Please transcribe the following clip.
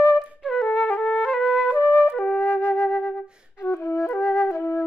(no speech)